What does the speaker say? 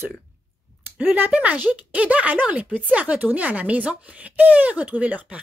Le lapin magique aida alors les petits à retourner à la maison et retrouver leurs parents.